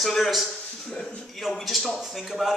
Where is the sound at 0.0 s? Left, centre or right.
Centre.